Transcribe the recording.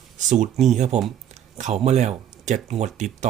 สูตรนี้ครับผม เข้ามาแล้ว7งวดติดต่อ